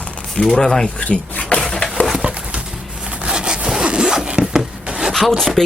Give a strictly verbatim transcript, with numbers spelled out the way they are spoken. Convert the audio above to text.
요란하게 크림. 파우치.